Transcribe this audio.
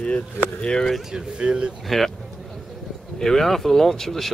See it, you'll hear it, you'll feel it. Yeah. Here we are for the launch of the shuttle.